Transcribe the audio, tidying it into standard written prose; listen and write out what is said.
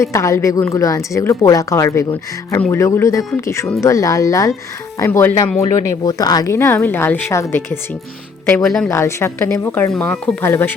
তাল বেগুনগুলো আনছে, যেগুলো পোড়া খাওয়ার বেগুন। আর মূলোগুলো দেখুন কি সুন্দর লাল লাল। আমি বললাম মূলো নেবো, তো আগে না আমি লাল শাক দেখেছি, তাই বললাম লাল শাকটা নেবো, কারণ মা খুব ভালোবাসে।